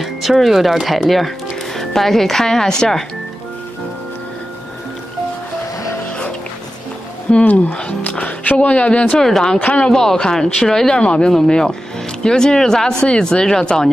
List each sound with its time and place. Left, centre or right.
0.0 s speech: centre
7.2 s speech: centre
9.2 s speech: centre
9.6 s speech: left
9.8 s speech: centre